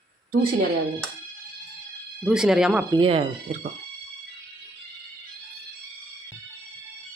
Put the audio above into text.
தூசி நிறையாதுங்க. தூசி நிறையாமல் அப்படியே இருக்கும்.